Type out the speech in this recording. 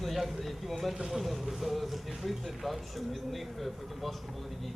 Які моменти можна закріпити так, щоб від них потім важко було відійти.